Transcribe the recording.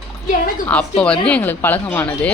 அப்போ வந்து எங்களுக்கு பழக்கமானது.